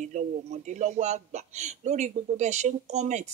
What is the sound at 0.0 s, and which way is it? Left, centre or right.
A man's voice, right.